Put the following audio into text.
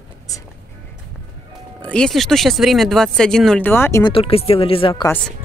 Если что, сейчас время 21:02, и мы только сделали заказ.